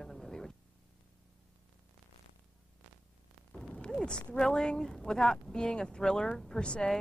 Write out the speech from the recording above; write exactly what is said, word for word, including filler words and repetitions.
In the movie. Which I think it's thrilling without being a thriller per se.